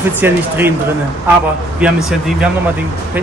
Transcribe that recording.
Offiziell nicht drehen drinnen, aber wir haben es ja, wir haben nochmal den.